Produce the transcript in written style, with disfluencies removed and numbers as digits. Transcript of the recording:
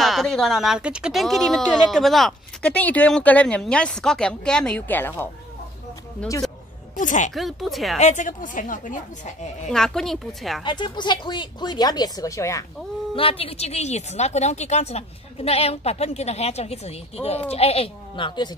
搿头一道呢，搿顿给你们端来搿勿着，搿顿一端我搿来，人家自家改，我改没有改了吼。就菠菜。 搿是菠菜啊？ 哎，这个菠菜啊，关键菠菜，哎哎。 外国人菠菜啊？ 哎，这个菠菜可以两边吃个小样。哦。那这个叶子，那可能给刚子呢，跟那哎，我爸爸你给他还讲给自己，这个哎哎，那对是。